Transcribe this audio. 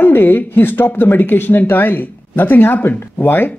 One day, he stopped the medication entirely. Nothing happened. Why?